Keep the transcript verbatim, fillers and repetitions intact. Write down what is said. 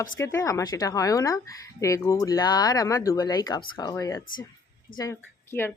Cups খেতে, আমার সেটা হয়ও না। রেগুলার আমার দুবেলাই কাপস খাওয়া হয়ে যাচ্ছে। যাই হোক, কি আর।